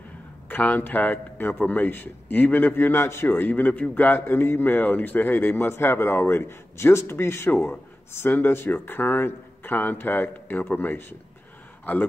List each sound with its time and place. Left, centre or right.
0.5 s a man's voice: left
8.1 s a man's voice: left